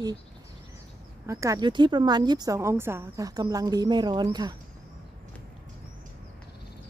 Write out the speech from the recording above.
อากาศอยู่ที่ประมาณ 22 องศาค่ะกำลังดีไม่ร้อนค่ะ